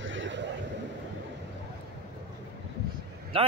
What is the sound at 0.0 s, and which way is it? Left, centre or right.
Vehicle, right.